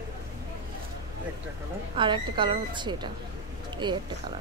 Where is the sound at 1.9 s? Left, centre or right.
Centre.